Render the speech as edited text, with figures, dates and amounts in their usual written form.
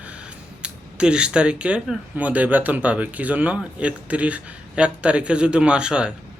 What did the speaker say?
30 তারিখের মধ্যে বেতন পাবে। কি জন্য? 1 তারিখে যদি মাস হয়।